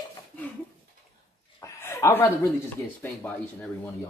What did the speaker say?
I'd rather really just get spanked by each and every one of y'all.